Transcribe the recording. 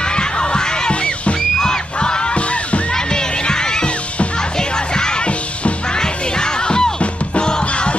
เอาไว้ อดทนและมีวินัยเอาชีเอาชัยมาให้สิเรา สู้เขา